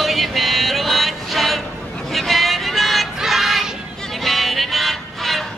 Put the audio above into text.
You better watch out. You better not cry. You better not pout.